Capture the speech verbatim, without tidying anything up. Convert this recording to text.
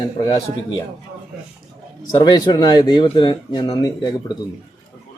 ഞാൻ പ്രകാശിപ്പിക്കുകയാണ്. സർവേശ്വരനായ ദൈവത്തിന് ഞാൻ നന്ദി രേഖപ്പെടുത്തുന്നു.